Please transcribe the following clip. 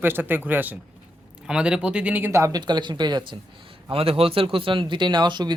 পেজটাতে ঘুরে আসেন। আমাদের প্রতিদিনই কিন্তু আপডেট কালেকশন পেয়ে যাচ্ছেন। আমাদের হোলসেল খুচরা দুইটাই নেওয়ার সুবিধা।